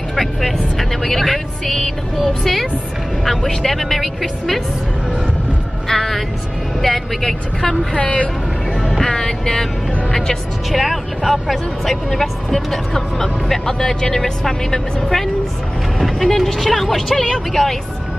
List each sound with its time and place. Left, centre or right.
0.1 s speech: centre
5.9 s music: centre
6.8 s speech: centre
8.0 s speech: left
9.0 s speech: centre
10.7 s speech: centre
13.5 s speech: centre